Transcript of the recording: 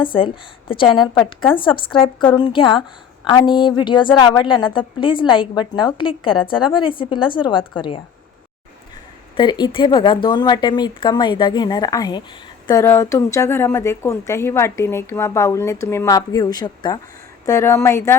नसेल तर चॅनल पटकन सबस्क्राईब करून घ्या आणि व्हिडिओ जर आवडला ना तर प्लीज लाईक बटनावर क्लिक करा. चला मग रेसिपीला सुरुवात करूया. तर इथे बघा, 2 वाट्या मी इतका मैदा घेणार आहे. तर तुमच्या घरामध्ये कोणत्याही वाटीने किंवा बाऊलने तुम्ही माप घेऊ शकता. तर मैदा.